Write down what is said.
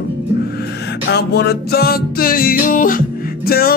I wanna talk to you. Tell